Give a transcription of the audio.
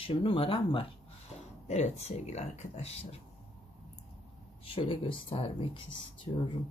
Numaram var. Evet sevgili arkadaşlarım. Şöyle göstermek istiyorum.